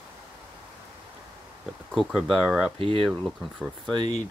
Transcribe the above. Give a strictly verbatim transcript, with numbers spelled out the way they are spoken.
Got the kookaburra up here looking for a feed.